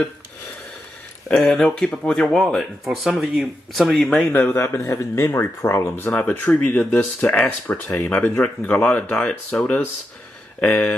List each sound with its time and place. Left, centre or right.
1.3 s speech: centre
4.3 s speech: left
4.6 s speech: left
6.1 s speech: centre